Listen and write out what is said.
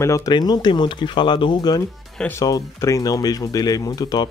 Melhor treino, não tem muito o que falar do Rugani, é só o treinão mesmo dele aí, muito top.